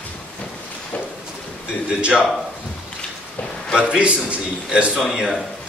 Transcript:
The job. But recently, Estonia